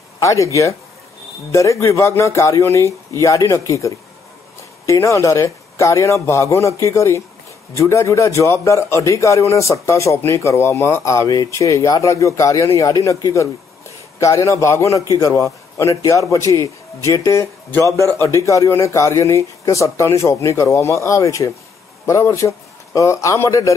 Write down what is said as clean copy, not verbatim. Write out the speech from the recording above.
આ જગ્યાએ દરેક વિભાગના કાર્યોની યાદી નક્કી કરી, તેના આધારે કાર્યના ભાગો નક્કી કરી જુદા જુદા જવાબદાર અધિકારીઓને સત્તા સોંપણી કરવામાં આવે છે. યાદ રાખજો, કાર્યની યાદી નક્કી કરવી, કાર્યના ભાગો નક્કી કરવા અને ત્યાર પછી જે તે જવાબદાર અધિકારીઓને કાર્યની કે સત્તાની સોંપણી કરવામાં આવે છે. બરાબર છે. આ માટે દરેક